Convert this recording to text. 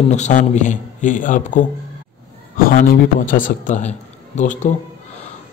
नुकसान भी हैं, ये आपको हानि भी पहुंचा सकता है। दोस्तों।